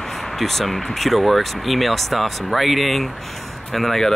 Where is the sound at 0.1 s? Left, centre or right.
Centre.